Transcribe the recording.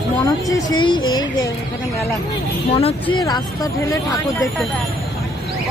মনে হচ্ছে সেই এই যে এখানে মেলা, মনে হচ্ছে রাস্তা ঠেলে ঠাকুর দেখতে।